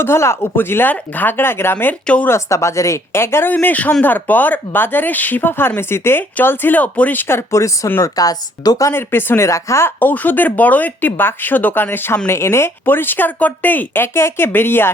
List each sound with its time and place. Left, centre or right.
0.0 s speech: left
2.2 s speech: left
3.5 s speech: left
8.0 s speech: left
8.9 s speech: left
10.0 s speech: left